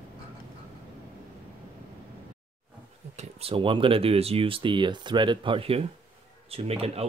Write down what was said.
Okay, so what I'm gonna do is use the threaded part here to make an